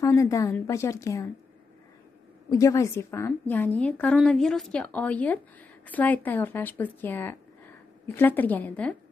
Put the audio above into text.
Fanidan bajargan uyga vazifam, ya'ni koronavirusga oid slayd tayyorlash bizga yuklatilgan edi.